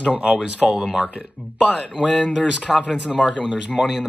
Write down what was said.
Don't always follow the market, but when there's confidence in the market, when there's money in the